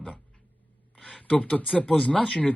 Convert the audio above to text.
Тобто це по значенню.